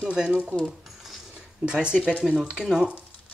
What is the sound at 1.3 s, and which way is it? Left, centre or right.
Speech, centre.